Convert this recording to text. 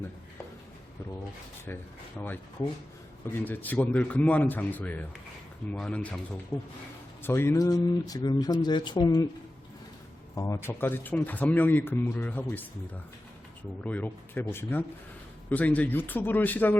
네, 이렇게 나와 있고 여기 이제 직원들 근무하는 장소예요. 근무하는 장소고 저희는 지금 현재 총 저까지 총 5명이 근무를 하고 있습니다. 이쪽으로 이렇게 보시면 요새 이제 유튜브를 시작을